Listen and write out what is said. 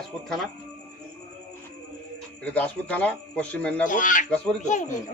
দাসপুর থানা, এটা দাসপুর থানা, পশ্চিম মেদিনীপুর, দাসপুরই তো।